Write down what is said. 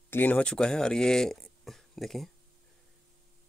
Clean हो चुका है। और ये देखिए।